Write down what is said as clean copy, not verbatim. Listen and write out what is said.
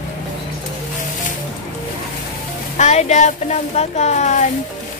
Ada penampakan.